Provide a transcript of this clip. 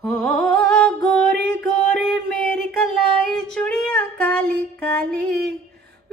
हो गोरी गोरी मेरी कलाई, चुड़िया काली काली।